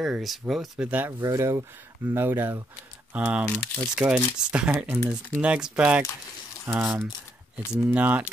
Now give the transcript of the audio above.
Both with that Rotomoto. Let's go ahead and start in this next pack. It's not